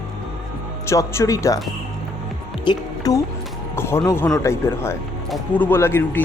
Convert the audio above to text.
চচ্চড়িটা একটু ঘন ঘন টাইপের হয়, অপূর্ব লাগে রুটি।